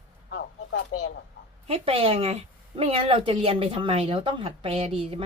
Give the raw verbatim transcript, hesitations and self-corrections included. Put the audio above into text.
เอ้าให้ป้าแปลเหรอคะ ให้แปลไง ไม่งั้นเราจะเรียนไปทำไม เราต้องหัดแปลดีใช่ไหม